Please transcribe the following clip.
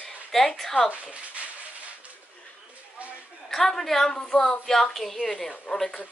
They talking. Comment down below if y'all can hear them on the.